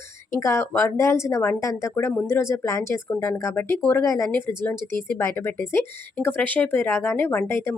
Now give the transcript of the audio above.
ఇంకా వండాల్సిన వంట అంతా కూడా ముందు రోజే ప్లాన్ చేసుకుంటాను కాబట్టి కూరగాయలన్నీ ఫ్రిడ్జ్లోంచి తీసి బయట పెట్టేసి ఇంకా ఫ్రెష్ అయిపోయి రాగానే వంట అయితే.